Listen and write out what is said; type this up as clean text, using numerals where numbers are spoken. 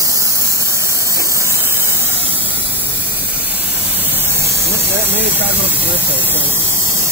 That may have.